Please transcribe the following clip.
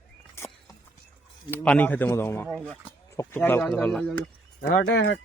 পানি খাইতে মজা মামা, শক্ত তাল খেতে ভালো।